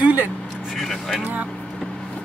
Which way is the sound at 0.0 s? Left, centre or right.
Right.